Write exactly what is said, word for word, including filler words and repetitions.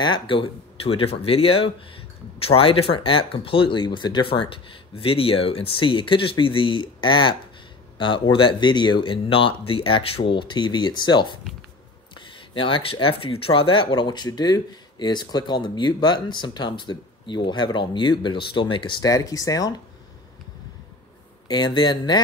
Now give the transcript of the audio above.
App, go to a different video. Try a different app completely with a different video and see. It could just be the app uh, or that video and not the actual T V itself. Now, actually, after you try that, what I want you to do is click on the mute button. Sometimes the, you will have it on mute, but it'll still make a staticky sound. And then now,